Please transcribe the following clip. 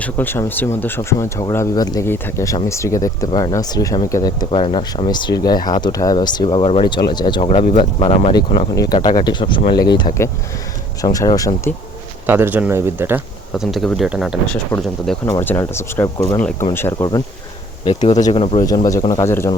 সকল স্বামী স্ত্রীর মধ্যে সবসময় ঝগড়া বিবাদ লেগেই থাকে। স্বামী স্ত্রীকে দেখতে পারে না, স্ত্রী স্বামীকে দেখতে পারে না, স্বামী স্ত্রীর গায়ে হাত উঠায় বা স্ত্রী বাবার বাড়ি চলে যায়, ঝগড়া বিবাদ মারামারি খুনাখুনি কাটাকাটি সবসময় লেগেই থাকে, সংসারে অশান্তি, তাদের জন্য এই বিদ্যাটা। প্রথম থেকে ভিডিওটা না টেনে শেষ পর্যন্ত দেখুন। আমার চ্যানেলটা সাবস্ক্রাইব করবেন, like comment share করবেন। ব্যক্তিগত যে কোনো প্রয়োজন বা যে কোনো কাজের জন্য।